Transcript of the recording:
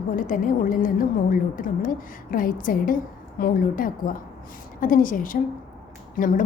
അതുപോലെ തന്നെ ഉള്ളിൽ നിന്ന് മുകളിലോട്ട് നമ്മൾ റൈറ്റ് സൈഡ് മുകളിലോട്ട് ആക്കുക. അതിനുശേഷം നമ്മുടെ